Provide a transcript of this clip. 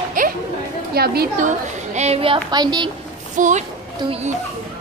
Eh? Yeah, B2. And we are finding food to eat.